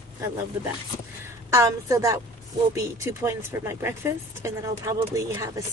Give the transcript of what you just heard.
I love the best. So that will be 2 points for my breakfast, and then I'll probably have a